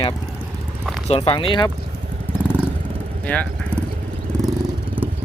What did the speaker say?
ครับ ส่วนฝั่งนี้ครับ เนี่ย